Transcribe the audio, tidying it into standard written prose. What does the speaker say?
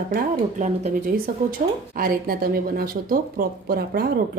આપણા રોટલાનું તમે જોઈ શકો છો. આ રીતના તમે બનાવશો તો પ્રોપર આપણા રોટલા.